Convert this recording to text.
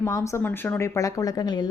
மாம்ச மனுஷனுடைய பழக்க வழக்கங்கள்.